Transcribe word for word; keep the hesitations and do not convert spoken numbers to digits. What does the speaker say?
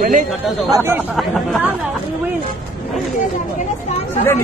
Yeah, man, we will.